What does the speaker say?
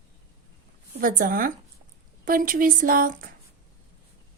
वजा 25 लाख.